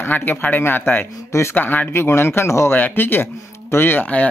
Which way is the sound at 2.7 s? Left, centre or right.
Left.